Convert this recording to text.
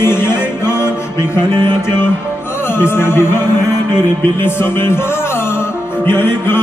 Jag är gone, min själ är att jag minns när vi var här, nu är det bilder som är. Jag är gone.